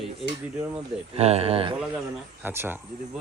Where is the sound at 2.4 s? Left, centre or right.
Centre.